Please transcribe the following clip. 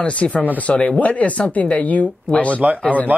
To see from episode 8? What is something that you wish I would